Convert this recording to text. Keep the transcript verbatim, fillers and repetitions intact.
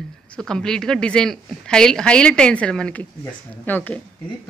So కంప్లీట్గా design high highlight అయింది sir మనకి. Yes madam. Okay. ఇది.